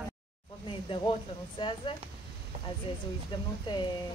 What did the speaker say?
נהדרות לנושא הזה, אז זו הזדמנות.